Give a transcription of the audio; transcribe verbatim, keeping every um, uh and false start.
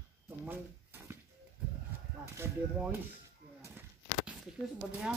Teman pakai demolis ya. Itu sebenarnya.